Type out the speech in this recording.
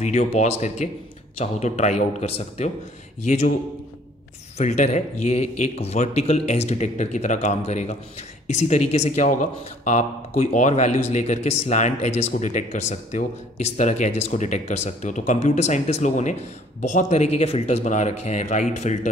Video pause करके चाहो तो ट्राई आउट कर सकते हो। ये जो फिल्टर है ये एक vertical edge detector की तरह काम करेगा। इसी तरीके से क्या होगा, आप कोई और वैल्यूज़ लेकर के स्लैंट एजेस को डिटेक्ट कर सकते हो, इस तरह के एजेस को डिटेक्ट कर सकते हो। तो कंप्यूटर साइंटिस्ट लोगों ने बहुत तरीके के फिल्टर्स बना रखे हैं, राइट फिल्टर।